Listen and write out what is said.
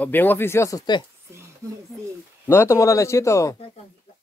Bien oficioso usted. Sí. ¿No se tomó la lechita, don?